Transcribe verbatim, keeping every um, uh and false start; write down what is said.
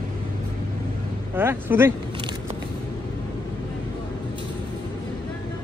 ഏ ശ്രുതി.